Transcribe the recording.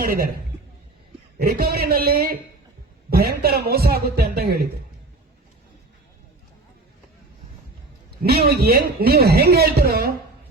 ಮಾಡಿದ್ದಾರೆ. ರಿಕವರಿನಲ್ಲಿ ಭಯಂಕರ ಮೋಸ ಆಗುತ್ತೆ ಅಂತ ಹೇಳಿದ್ರು. ನೀವು ಹೆಂಗ್ ಹೇಳ್ತೀರೋ.